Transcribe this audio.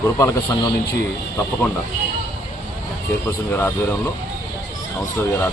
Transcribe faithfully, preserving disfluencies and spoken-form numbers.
పురపాలక సంఘం నుంచి తప్పకుండా చైర్పర్సన్ గారి ఆధ్వర్యంలో, కౌన్సిలర్ గారి.